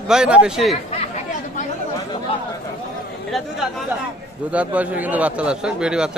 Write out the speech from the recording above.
ভাই না বেশি? দু দাঁত বয়সের কিন্তু বাচ্চা দর্শক, বেড়ি বাচ্চা।